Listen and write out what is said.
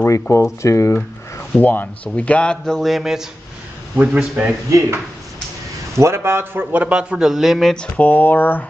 Equal to 1. So we got the limit with respect to u. What about for the limit for